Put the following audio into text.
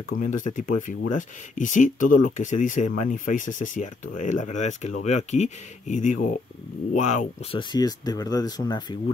Recomiendo este tipo de figuras. Y sí, todo lo que se dice de Man-E-Faces es cierto, ¿eh? La verdad es que lo veo aquí y digo, wow, o sea, sí es de verdad, es una figura.